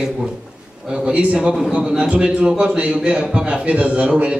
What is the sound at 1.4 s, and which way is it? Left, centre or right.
Speech, centre.